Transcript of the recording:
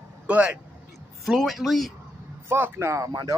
But fluently, fuck nah, my dog.